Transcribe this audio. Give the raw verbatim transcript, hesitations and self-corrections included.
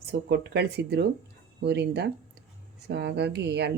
So ಕೊಟ್ಟು ಕಳಿಸಿದ್ರು ಊರಿಂದ. ಸೊ ಹಾಗಾಗಿ ಅಲ್ಲಿ.